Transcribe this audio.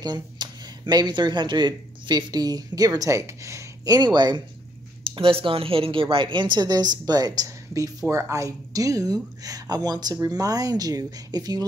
Maybe 350, give or take. Anyway, let's go ahead and get right into this. But before I do, I want to remind you, if you